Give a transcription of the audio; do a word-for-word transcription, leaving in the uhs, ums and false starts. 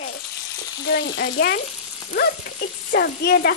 Okay, doing again. Look, it's so beautiful.